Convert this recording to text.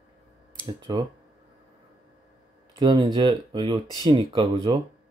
됐죠? 그 다음에 이제 요 t니까, 그죠?